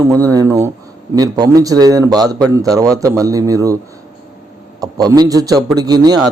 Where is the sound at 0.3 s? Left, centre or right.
Centre.